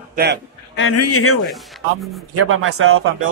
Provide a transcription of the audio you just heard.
Dev. And who you here with? I'm here by myself. I'm building.